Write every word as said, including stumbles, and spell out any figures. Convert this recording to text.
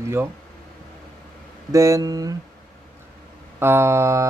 Then, uh,